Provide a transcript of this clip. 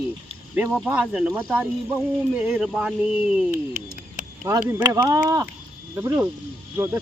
બેવફા જન્મ તારી બહુ મહેરબાની. વાહ દીનભાઈ વાહ, જબરું જોરદાર.